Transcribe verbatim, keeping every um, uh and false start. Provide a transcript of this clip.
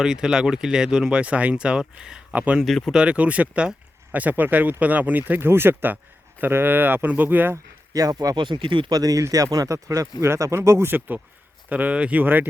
इथं लागवड केली आहे दोन बाय सहा इंचावर. आपण दीड फुटावर करू शकता. अशा प्रकारे उत्पादन आपण इथं घेऊ शकता. तर आपण बघूया या पासून किती उत्पादन येईल ते आपण आता थोड्या वेळात आपण बघू शकतो. तर ही व्हरायटी.